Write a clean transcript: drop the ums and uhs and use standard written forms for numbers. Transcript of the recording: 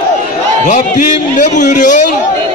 Rabbim ne buyuruyor?